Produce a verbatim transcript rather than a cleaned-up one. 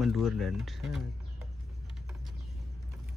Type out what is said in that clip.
Mendur dan set.